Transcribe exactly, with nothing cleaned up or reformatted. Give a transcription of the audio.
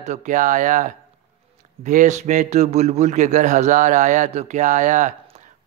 तो क्या आया, भेस में तू बुलबुल के घर हज़ार आया तो क्या आया।